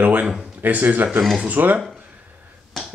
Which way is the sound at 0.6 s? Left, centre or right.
Right.